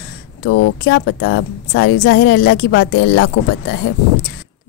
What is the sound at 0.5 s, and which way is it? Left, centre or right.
Speech, left.